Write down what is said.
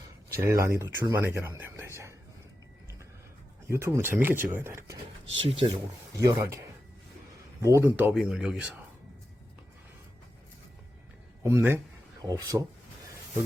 제일 난이도 줄만 해결하면 됩니다. 이제 유튜브는 재밌게 찍어야 돼. 이렇게 실제적으로 리얼하게 모든 더빙을 여기서. 없네? 없어?